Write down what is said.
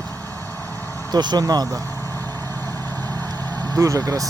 То, що надо. Дуже красиво.